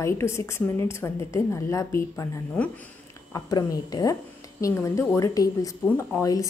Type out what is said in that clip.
5 to 6 minutes வந்துட்டு நல்லா beat பண்ணணும். அப்புறமேட்டு நீங்கள் வந்து 1 table spoon oil.